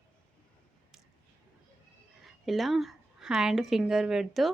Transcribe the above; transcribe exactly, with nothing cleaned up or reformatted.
ఇలా hand finger పెడుతూ.